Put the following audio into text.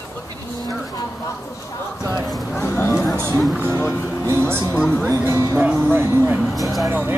Look at his shirt. Right. Since I don't